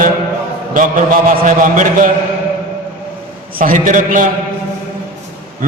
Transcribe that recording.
Doctor Babasaheb Ambedkar, Sahityaratna.